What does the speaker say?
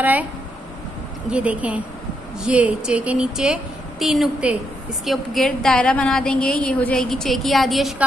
रहा है। ये देखें, ये चे के नीचे तीन नुक्ते, इसके गिर्द दायरा बना देंगे, ये हो जाएगी चे की आधी अशकाल।